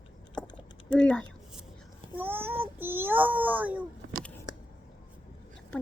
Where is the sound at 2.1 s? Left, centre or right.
Centre.